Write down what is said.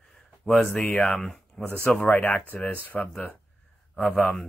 Was a civil rights activist of